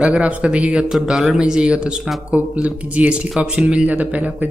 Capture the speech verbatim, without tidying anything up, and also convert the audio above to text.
अगर आप उसका देखिएगा तो डॉलर में जाइएगा तो उसमें आपको मतलब कि G S T का ऑप्शन मिल जाता है। पहले आपका।